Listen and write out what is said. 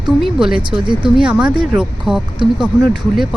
তুমি বলেছ যে তুমি আমাদের রক্ষক, তুমি কখনো ঢুলে।